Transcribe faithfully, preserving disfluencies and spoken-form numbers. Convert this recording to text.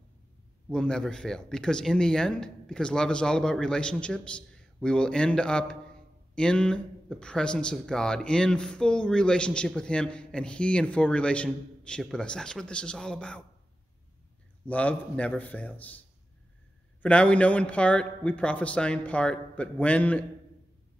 will never fail. Because in the end, because love is all about relationships, we will end up in the presence of God, in full relationship with Him, and He in full relationship with us. That's what this is all about. Love never fails. For now we know in part, we prophesy in part, but when